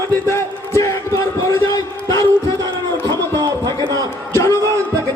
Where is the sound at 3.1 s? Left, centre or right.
Right.